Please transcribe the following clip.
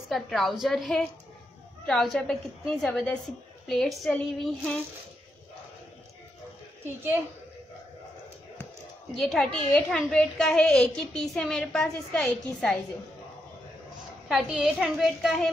इसका ट्राउज़र है, ट्राउज़र पे कितनी ज़बरदस्त प्लेट्स चली हुई हैं, ठीक है। ये 3800 का है, एक ही पीस है मेरे पास, इसका एक ही साइज़ है, 3800 का है।